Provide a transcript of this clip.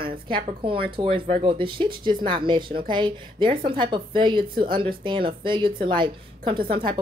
Capricorn, Taurus, Virgo, the shit's just not meshing, okay? There's some type of failure to understand, a failure to like come to some type of